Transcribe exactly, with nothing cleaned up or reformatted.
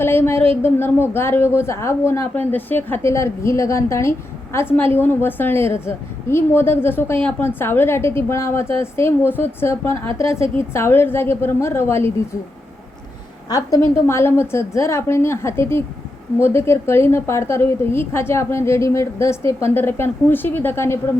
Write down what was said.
कलाई मायरो एकदम नरमो गार वेगोच. आब वोन आपण दशेक हातेलार घी लगानताणी आचमाली ओन वसळलेरच. ई मोदक जसो काही आपण चावळेर आटेती बनावाचा सेम वसोच छ, पण आतरा छ की चावळेर जागे पर मग रवा लीधीचू. आप तमेन तो मालमच छ, जर आपण हातेती मोदकेर कळी न पाडता रही तो ई खाचे आपण रेडीमेड दस ते पंधरा रुपयान कुणशी बी दुकाने पर.